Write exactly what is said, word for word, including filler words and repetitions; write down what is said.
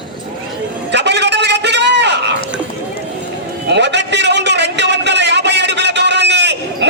చప్పట్లు కొట్టాలి గట్టిగా. మొదటి రౌండ్ రెండు వందల యాభై అడుగుల దూరాన్ని.